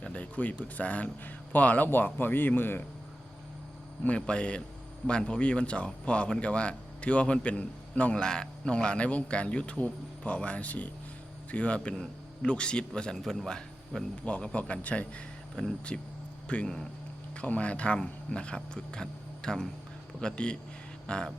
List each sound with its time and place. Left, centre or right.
0.0 s speech: centre
4.0 s speech: centre